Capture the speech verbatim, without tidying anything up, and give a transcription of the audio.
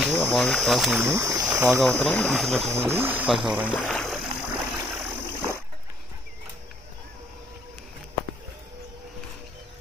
వాగు క్రాస్ అయింది. వాగు అవతల ఇన్సులేటర్ అనేది క్రాస్ అవ్వండి.